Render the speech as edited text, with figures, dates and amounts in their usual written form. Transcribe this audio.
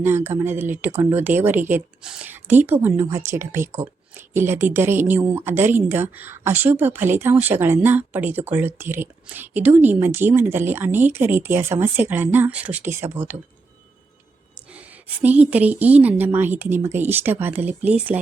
ಗಮನದಲ್ಲಿಟ್ಟುಕೊಂಡು ದೇವರಿಗೆ ದೀಪವನ್ನು ಹಚ್ಚಿಡಬೇಕು. ಇಲ್ಲದಿದ್ದರೆ ನೀವು ಅದರಿಂದ ಅಶುಭ ಫಲಿತಾಂಶಗಳನ್ನು ಪಡೆದುಕೊಳ್ಳುತ್ತೀರಿ. ಇದು ನಿಮ್ಮ ಜೀವನದಲ್ಲಿ ಅನೇಕ ರೀತಿಯ ಸಮಸ್ಯೆಗಳನ್ನು ಸೃಷ್ಟಿಸಬಹುದು. ಸ್ನೇಹಿತರೆ, ಈ ನನ್ನ ಮಾಹಿತಿ ನಿಮಗೆ ಇಷ್ಟವಾದಲ್ಲಿ ಪ್ಲೀಸ್ ಲೈಕ್.